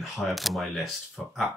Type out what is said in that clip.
High up on my list for